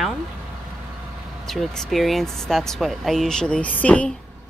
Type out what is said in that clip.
Through experience, that's what I usually see.